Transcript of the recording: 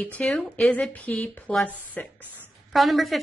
P2 is a P plus 6. Problem number